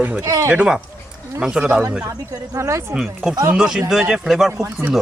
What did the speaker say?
দারুণ হয়েছে জেঠুমা, মাংসটা দারুণ হয়েছে। ভালো হয়েছে। খুব সুন্দর সিদ্ধ হয়েছে, ফ্লেভার খুব সুন্দর।